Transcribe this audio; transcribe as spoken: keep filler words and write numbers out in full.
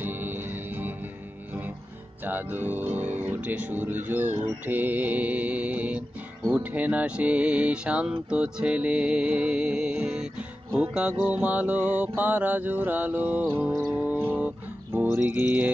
চাঁদ ওঠে সূর্য ওঠে, ওঠে না সেই শান্ত ছেলে। খোকা ঘুমালো পাড়া জোড়ালো, ভোর গিয়ে।